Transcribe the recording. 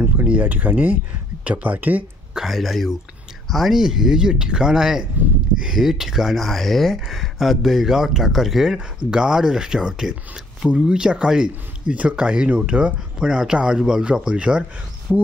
लहानपणी या ठिकाणी चपाती खायला येऊ. आणि हे जे ठिकाण आहे, हे ठिकाण आहे दहेगाव टाकरखेड गाड रस्त्यावरती. पूर्वीच्या काळी इथं काही नव्हतं, पण आता आजूबाजूचा परिसर.